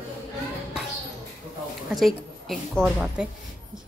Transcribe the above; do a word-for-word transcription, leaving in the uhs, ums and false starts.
अच्छा, एक एक और बात है।